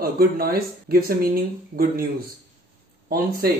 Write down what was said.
A good noise gives a meaning good news. On sait.